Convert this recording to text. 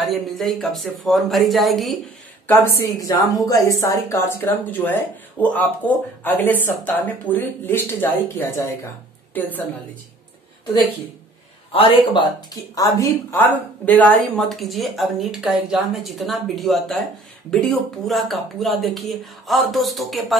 मिल जाएगी, कब से फॉर्म भरी जाएगी, कब से एग्जाम होगा, ये सारी कार्यक्रम जो है वो आपको अगले सप्ताह में पूरी लिस्ट जारी किया जाएगा, टेंशन ना लीजिए। तो देखिए, और एक बात कि अभी अब बेगारी मत कीजिए, अब नीट का एग्जाम है, जितना वीडियो आता है वीडियो पूरा का पूरा देखिए और दोस्तों के पास।